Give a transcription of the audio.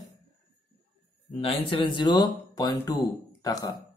970.2 টাকা।